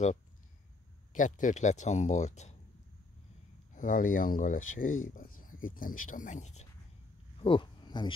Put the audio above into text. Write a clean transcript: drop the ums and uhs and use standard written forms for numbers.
Kettőt lecombolt. Lali angol esély, itt nem is tudom mennyit. Hú, nem is.